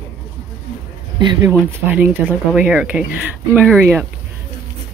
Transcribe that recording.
Everyone's fighting to look over here. Okay, I'm gonna hurry up.